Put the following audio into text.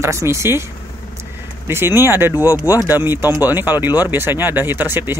Transmisi. Di sini ada dua buah dummy tombol. Ini kalau di luar biasanya ada heater seat, di sini.